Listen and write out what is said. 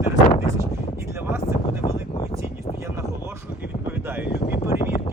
400 тисяч. І для вас це буде великою цінністю. Я наголошую і відповідаю, любі перевірки.